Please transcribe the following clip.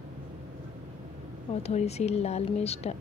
और थोड़ी सी लाल मिर्च।